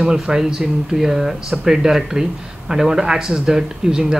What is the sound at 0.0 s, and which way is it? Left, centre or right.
Speech, centre.